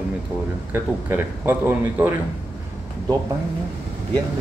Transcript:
Dormitorios. ¿Qué tú crees? 4 dormitorios, 2 baños, bien.